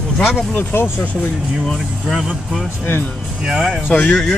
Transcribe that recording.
We'll drive up a little closer so we can. You want to drive up close? And yeah. So you're.